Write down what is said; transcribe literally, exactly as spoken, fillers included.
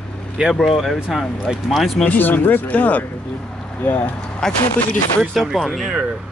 Yeah, bro. Every time, like mine's mostly It just ripped up. Here, dude. Yeah. I can't believe it just ripped up on me.